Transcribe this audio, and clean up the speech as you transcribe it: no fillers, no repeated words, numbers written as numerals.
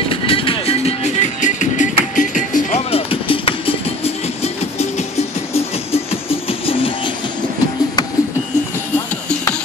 Vámonos.